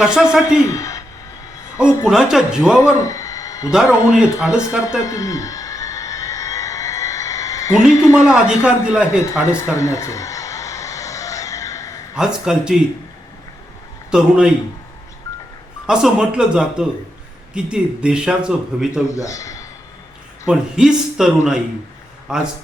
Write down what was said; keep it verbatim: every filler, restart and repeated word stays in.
कशासाठी? अहो, कुणाच्या जीवावर उदार होऊन हे धाडस करताय तुम्ही? कुणी तुम्हाला अधिकार दिला हे धाडस करण्याचं? आजकालची तरुणाई, असं म्हटलं जातं की ते देशाचं भवितव्य आहे, पण हीच तरुणाई आज.